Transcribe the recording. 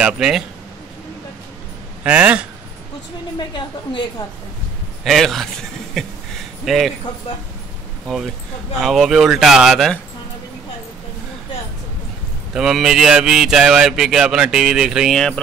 आपने हैं? कुछ भी नहीं, मैं क्या करूँगी एक हाथ से। एक हाथ से, एक वो भी, हाँ वो भी उल्टा हाथ है। खाना भी नहीं खाया जाता उल्टे हाथ से। तो मम्मी जी अभी चाय वाय पी के अपना टीवी देख रही हैं अपना।